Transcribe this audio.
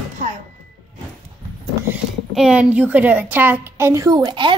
pile. And you could attack, and whoever.